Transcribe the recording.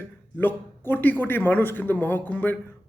কোটি কোটি মানুষ কিন্তু মহাকুম্ভের।